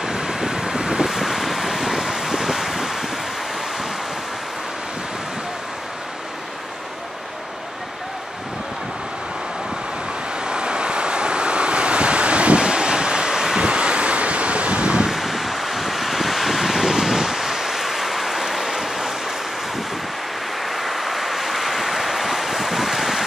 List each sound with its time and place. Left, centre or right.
0.0 s vehicle: right
1.1 s vehicle: centre
10.4 s waves: right
15.0 s wind: centre
20.6 s vehicle: centre